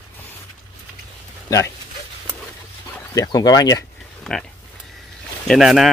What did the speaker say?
Đây. Đẹp không các bác nhỉ? Đấy. Nên là.